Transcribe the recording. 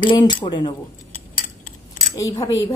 Blend করে নেব। এইভাবে।